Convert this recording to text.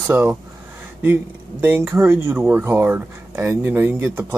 So they encourage you to work hard, and you know, you can get the